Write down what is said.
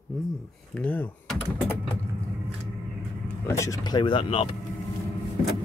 No. Let's just play with that knob.